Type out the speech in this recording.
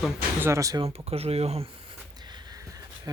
Зараз я вам покажу його.